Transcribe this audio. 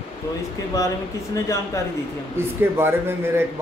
तो इसके बारे में किसने जानकारी दी थी हमको? इसके बारे में मेरा एक।